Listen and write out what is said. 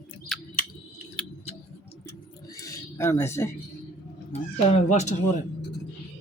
কারণ আছে। 5টার পরে।